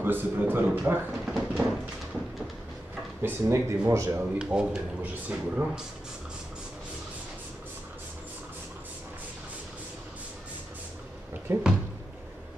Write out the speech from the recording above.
Koja se pretvara u prah. Mislim, negdje može, ali ovde ne može sigurno. Ok.